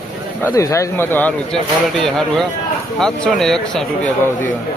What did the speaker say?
બધું સાઈઝમાં તો સારું છે, ક્વોલિટી સારું છે. 761 રૂપિયા ભાવ થયો.